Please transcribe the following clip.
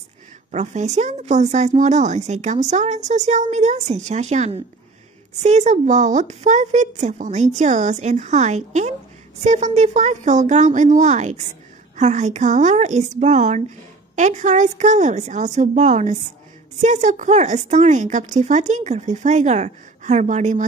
Profession, plus-size model, Instagram star and social media sensation. She is about 5 feet 7 inches in height and 75 kg in weight. Her hair color is brown and her eyes color is also brown. She has acquired a stunning and captivating curvy figure. Her body